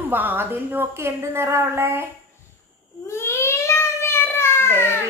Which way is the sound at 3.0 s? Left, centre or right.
Left.